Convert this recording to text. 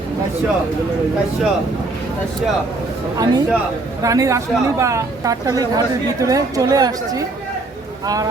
400, 400, 400। আমি রানী রাসমণি বা কাট্টালী ঘাটের ভিতরে চলে আসছি। আর